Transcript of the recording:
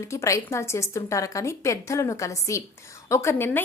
ప్రయత్నాలు చేస్తుంటారు. కానీ పెద్దలను కలిసి ఒక నిర్ణయం.